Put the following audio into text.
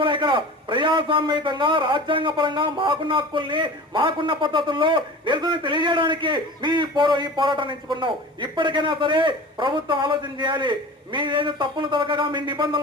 ఇక్కడ ప్రజాస్వామ్యయుతంగా రాజ్యాంగ పరంగా మాకున్న హక్కుల్ని మాకున్న పద్ధతుల్లో నిరసన తెలియజేయడానికి ఈ పోరాటాన్ని ఎంచుకున్నాం. ఇప్పటికైనా సరే ప్రభుత్వం ఆలోచన చేయాలి. మీ ఏదో తప్పులు తడకగా మీ నిబంధనలు.